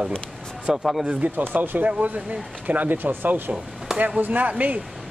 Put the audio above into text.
Me. So if I can just get your social. That wasn't me. Can I get your social? That was not me.